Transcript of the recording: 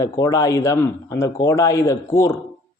கோடாயுதம், அந்த கோடாயுத கூர்.